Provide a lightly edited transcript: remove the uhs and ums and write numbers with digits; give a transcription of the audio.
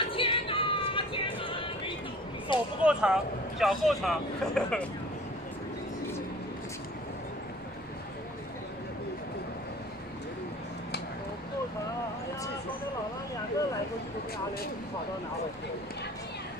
天哪，天哪！手不够长，脚够长。手不够长，哎呀，刚才老张两个来过去都被阿来跑到拿回去了。